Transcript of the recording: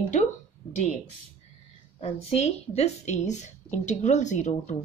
Into dx. And see, this is integral 0 to